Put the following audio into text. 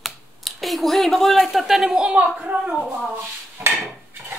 Ei kun hei, mä voin laittaa tänne mun omaa granolaa.